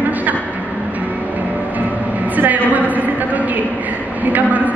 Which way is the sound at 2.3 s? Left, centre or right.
Right.